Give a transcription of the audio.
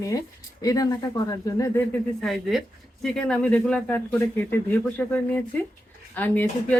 নিয়ে এই রান্নাটা করার জন্য 1.5 কেজি সাইজের চিকেন আমি রেগুলার কাট করে কেটে ধুয়ে পরিষ্কার করে নিয়েছি। আর নিয়েছি পেঁয়াজ।